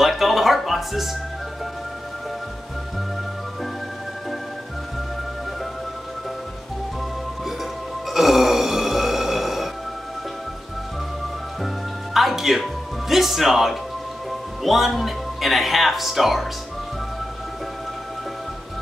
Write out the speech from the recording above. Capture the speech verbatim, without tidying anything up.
Collect all the heart boxes. I give this snog one and a half stars.